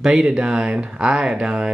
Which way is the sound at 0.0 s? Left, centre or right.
Centre.